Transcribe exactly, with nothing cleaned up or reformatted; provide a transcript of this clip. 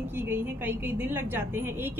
की गई है, कई कई दिन लग जाते हैं एक।